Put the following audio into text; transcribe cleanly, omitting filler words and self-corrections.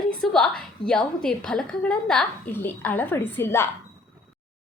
ವಿವರಿಸುವ ಯಾವುದೇ ಫಲಕಗಳನ್ನು ಇಲ್ಲಿ ಅಳವಡಿಸಿಲ್ಲ.